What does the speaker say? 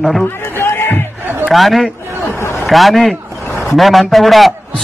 ఉన్నారు. కానీ మేమంతా కూడా.